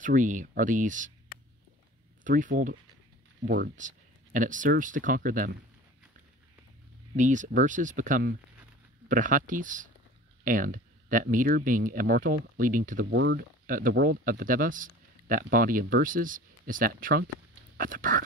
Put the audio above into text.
Three are these threefold words, and it serves to conquer them. These verses become Brihatis, and that meter being immortal, leading to the world of the Devas, that body of verses is that trunk of the bird.